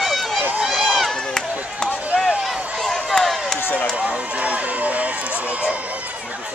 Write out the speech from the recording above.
That's just a little quick piece. She said, I don't know Jerry very well. She said, so I never.